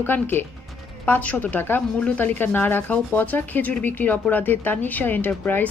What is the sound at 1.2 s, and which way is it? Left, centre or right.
A woman's voice, left.